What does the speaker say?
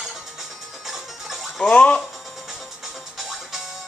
Oh!